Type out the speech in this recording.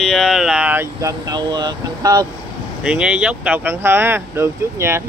Là gần cầu Cần Thơ, thì ngay dốc cầu Cần Thơ ha, đường trước nhà.